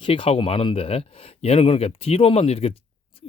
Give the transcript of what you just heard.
킥하고 마는데 얘는 그러니까 뒤로만 이렇게.